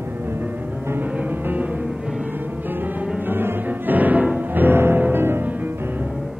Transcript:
(no speech)